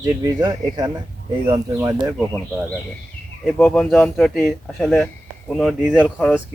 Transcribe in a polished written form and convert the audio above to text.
বীজও এখানে এই যন্ত্রের মাধ্যমে বপন করা যাবে। এই বপন যন্ত্রটি আসলে কোনো ডিজেল খরচ।